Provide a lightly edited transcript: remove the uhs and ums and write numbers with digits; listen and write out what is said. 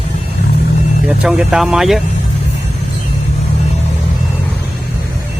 เพจช่องติดตามมาเยอะ